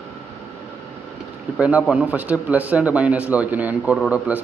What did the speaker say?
இப்போ என்ன பண்ணணும், first plus and மைனஸில் வைக்கணும். என்கோடரோட ப்ளஸ்.